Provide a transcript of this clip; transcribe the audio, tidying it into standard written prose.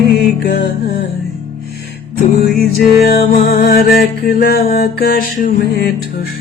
গায়, তুই যে আমার একলা আকাশ মেঠো।